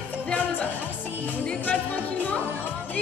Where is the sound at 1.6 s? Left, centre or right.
Left.